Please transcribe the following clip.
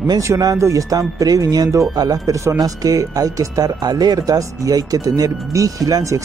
Mencionando y están previniendo a las personas que hay que estar alertas y hay que tener vigilancia.